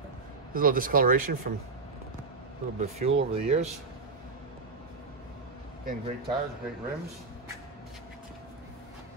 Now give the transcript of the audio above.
There's a little discoloration from a little bit of fuel over the years. Again, great tires, great rims.